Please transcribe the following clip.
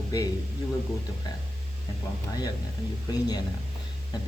Obey, you will go to hell. Yan po ang pahayag ng Ukrainian na.